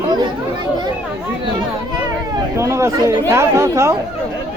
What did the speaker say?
টনক আছে, খাও খাও খাও।